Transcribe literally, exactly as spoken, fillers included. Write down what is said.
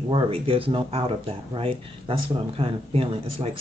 Worry. There's no out of that, right? That's what I'm kind of feeling. It's like